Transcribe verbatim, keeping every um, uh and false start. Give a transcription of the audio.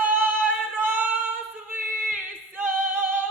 Розвися.